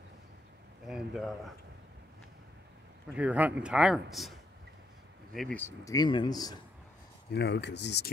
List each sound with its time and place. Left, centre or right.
0.8 s speech: centre
3.1 s a man's voice: centre
7.2 s speech: left